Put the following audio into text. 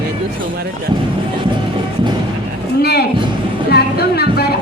Next, platoon number.